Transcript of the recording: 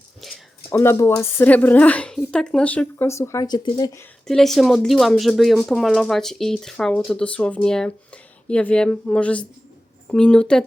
Ona była srebrna i tak na szybko, słuchajcie, tyle się modliłam, żeby ją pomalować i trwało to dosłownie, ja wiem, może z minutę.